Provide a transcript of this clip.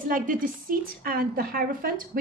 Like the Deceit and the Hierophant,